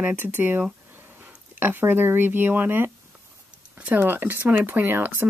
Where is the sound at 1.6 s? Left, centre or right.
Right.